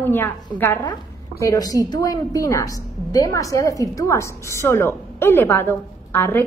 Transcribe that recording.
Uña garra, pero si tú empinas demasiado, es decir, tú has solo elevado, a